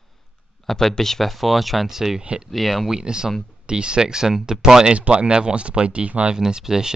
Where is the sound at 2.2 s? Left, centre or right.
Right.